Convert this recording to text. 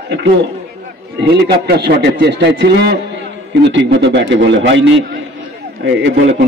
একটু হেলিকপ্টার শটের চেষ্টায় ছিল, কিন্তু ঠিকমতো ব্যাটে বলে হয়নি। এ বলে কোনো।